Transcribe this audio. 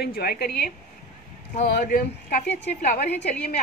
Enjoy करिए। और काफ़ी अच्छे फ्लावर हैं। चलिए मैं।